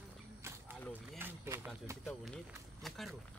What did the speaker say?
A lo viento, cancioncita bonita. Un carro.